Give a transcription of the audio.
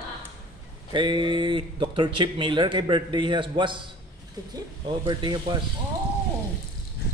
Kay Dr. Chip Miller, kay birthday niya buwas. Chip? Oh, birthday niya buwas. Oh.